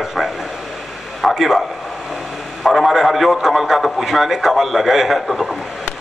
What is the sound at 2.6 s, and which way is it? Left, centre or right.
A man's voice, centre.